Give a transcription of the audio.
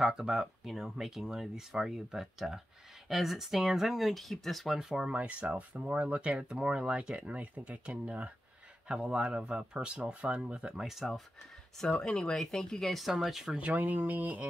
Talk about, you know, making one of these for you, but as it stands, I'm going to keep this one for myself. The more I look at it, the more I like it, and I think I can have a lot of personal fun with it myself. So anyway, thank you guys so much for joining me.